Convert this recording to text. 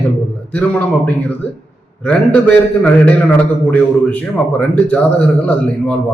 நிகழ்வு இல்லை. திருமணம் அப்படிங்கிறது ரெண்டு பேருக்கு இடையில நடக்கக்கூடிய ஒரு விஷயம். அப்போ ரெண்டு ஜாதகர்கள் அதில் இன்வால்வ்.